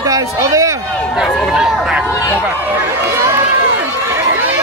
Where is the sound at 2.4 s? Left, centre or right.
Right.